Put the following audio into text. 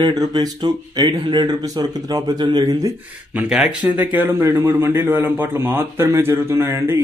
Rupees to 800 rupees వరకు top ఎత్తడం జరిగింది. మనకి యాక్షన్ అయితే కేవలం 2-3 మండీలు వేలం పాటలు మాత్రమే జరుగుతున్నాయండి.